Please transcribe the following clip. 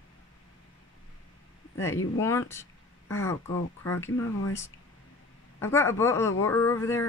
that you want. Oh god, crikey, my voice. I've got a bottle of water over there.